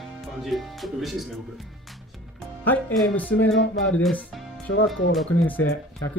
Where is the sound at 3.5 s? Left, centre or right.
Left.